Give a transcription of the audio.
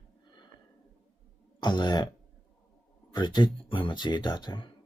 Але пройти мимо цієї дати.